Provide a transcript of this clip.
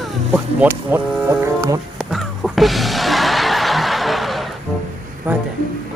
โอ๊ยมดมดมดมด ว่าแต่